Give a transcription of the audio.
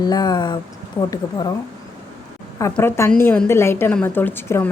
நல்லா போட்டுக்க போகிறோம். அப்புறம் தண்ணியை வந்து லைட்டாக நம்ம தொளிச்சிக்கிறோம்.